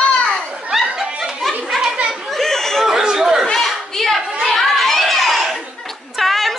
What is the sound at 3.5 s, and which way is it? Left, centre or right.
Children playing, centre.